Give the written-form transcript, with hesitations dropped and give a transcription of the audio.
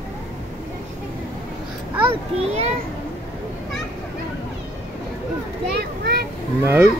Oh dear. Is that one? No.